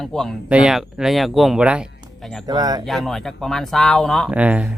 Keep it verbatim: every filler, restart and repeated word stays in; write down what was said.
กว้าง ระยะระยะกว้างบ่ได้ ระยะกว้างอย่างน้อยจักประมาณยี่สิบเนาะ เออ